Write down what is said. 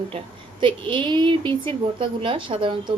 তো এই বিচির ভর্তাগুলো সাধারণত